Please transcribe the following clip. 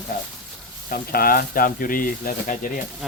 ครับ ฉำฉาจามจุรีแล้วแต่ใครจะเรียก